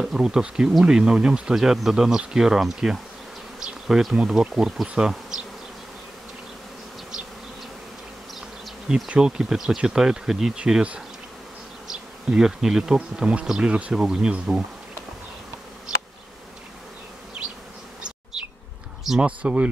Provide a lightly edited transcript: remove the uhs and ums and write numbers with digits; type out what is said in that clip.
Рутовский улей, но в нем стоят дадановские рамки, поэтому два корпуса. И пчелки предпочитают ходить через верхний литок, потому что ближе всего к гнезду. Массовый